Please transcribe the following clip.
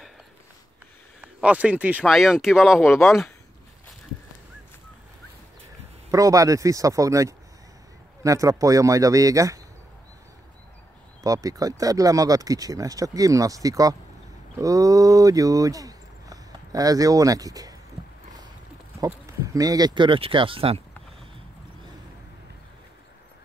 A szint is már jön ki, valahol van. Próbáld őt visszafogni, hogy ne trappoljon majd a vége. Papika, tedd le magad, kicsim, ez csak gimnasztika. Úgy, úgy. Ez jó nekik. Hopp, még egy köröcske, aztán.